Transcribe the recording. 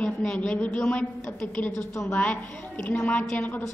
अपने अगले वीडियो में, तब तक के लिए दोस्तों बाय। लेकिन हमारे चैनल को।